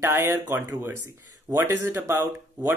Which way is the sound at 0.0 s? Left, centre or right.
Right.